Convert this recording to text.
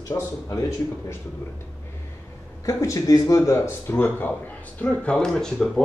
Časom, ali ja ću ipak nešto da uradim. Kako će da izgleda struja kalema? Struja kalema će da